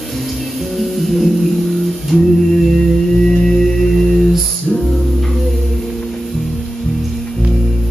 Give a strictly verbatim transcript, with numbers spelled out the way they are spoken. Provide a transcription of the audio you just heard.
This away.